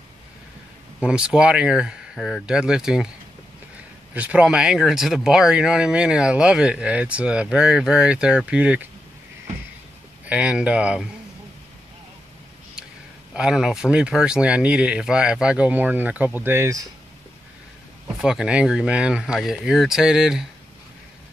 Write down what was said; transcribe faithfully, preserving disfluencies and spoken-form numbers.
When I'm squatting or, or deadlifting, I just put all my anger into the bar, you know what I mean? And I love it. It's uh, very, very therapeutic. And um, I don't know, for me personally, I need it. If I if I go more than a couple days, I'm fucking angry, man. I get irritated.